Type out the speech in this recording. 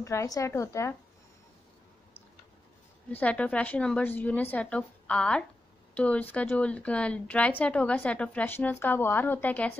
Drive set होता है set of rational numbers union set of R। तो इसका जो ड्राइव सेट होगा set of rationals का वो आर होता है। कैसे?